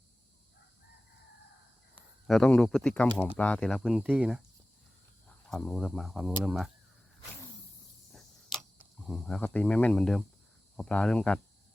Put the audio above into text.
เราต้องดูพฤติกรรมของปลาแต่ละพื้นที่นะ ความรู้เริ่มมา ความรู้เริ่มมา แล้วก็ตีไม่แม่นเหมือนเดิม พอปลาเริ่มกัด